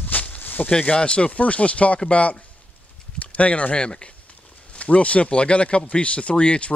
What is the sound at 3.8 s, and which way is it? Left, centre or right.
Speech, left.